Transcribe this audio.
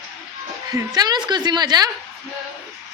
ચમનસ ખુશી મજા.